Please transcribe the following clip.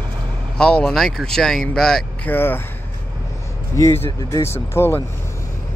Haul an anchor chain back, used it to do some pulling.